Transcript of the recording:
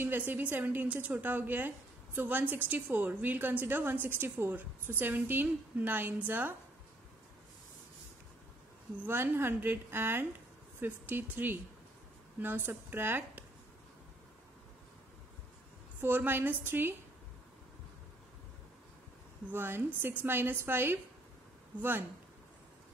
वैसे भी 17 से छोटा हो गया है। So 164, we'll consider 164. So 17 nines are 153. Now subtract 4 minus 3 1, 6 minus 5 1.